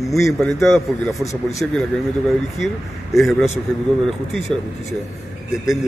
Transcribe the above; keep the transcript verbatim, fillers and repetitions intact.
Muy emparentadas porque la fuerza policial, que es la que a mí me toca dirigir, es el brazo ejecutor de la justicia. La justicia depende.